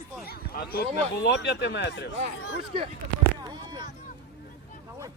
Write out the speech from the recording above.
А тут не було 5 метрів. Да, ручки.